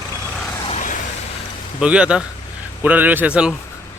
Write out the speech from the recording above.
बघूया आता Kudal railway station.